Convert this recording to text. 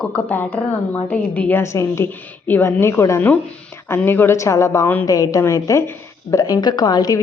ఒక్కొక్క ప్యాటర్న్ అనమాట. ఈ దియాస్ ఏంటి ఇవన్నీ కూడాను అన్నీ కూడా చాలా బాగుంటాయి ఐటమ్ అయితే. ఇంకా క్వాలిటీ.